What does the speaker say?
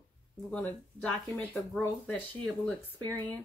We're going to document the growth that she will experience.